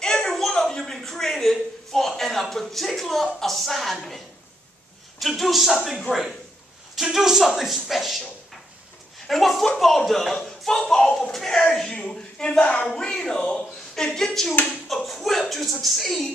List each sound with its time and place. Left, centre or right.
0.0 s a sound: centre
2.5 s speech: centre
5.2 s speech: centre
7.0 s speech: centre
9.3 s speech: centre